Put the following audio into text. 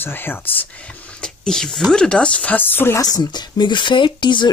Herz. Ich würde das fast so lassen. Mir gefällt diese